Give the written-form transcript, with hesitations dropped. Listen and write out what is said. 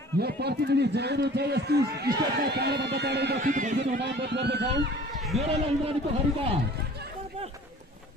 यो प्रतिनिधि जो हुनुहुन्छ यस स्टेजमा चाँडोभन्दा चाँडो उपस्थित भइदिनु हुन अनुरोध गर्दछौँ। मेरो इन्द्राणी पोखरीका।